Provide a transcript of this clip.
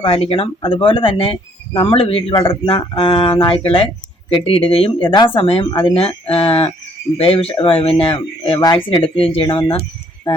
പാലിക്കണം. അതുപോലെ തന്നെ നമ്മൾ വീട്ടിൽ വളർത്തുന്ന നായ്ക്കളെ കെട്ടിയിടുകയും യഥാസമയം അതിന് പിന്നെ വാക്സിൻ എടുക്കുകയും ചെയ്യണമെന്ന്.